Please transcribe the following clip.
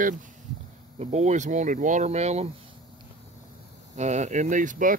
The boys wanted watermelon. In these buckets.